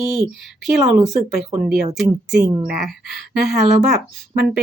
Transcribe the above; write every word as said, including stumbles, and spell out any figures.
ที่เรารู้สึกไปคนเดียวจริง ๆ นะนะคะ แล้วแบบมันเป็น